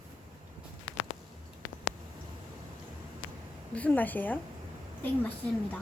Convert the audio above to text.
무슨 맛이에요? 되게 맛있습니다.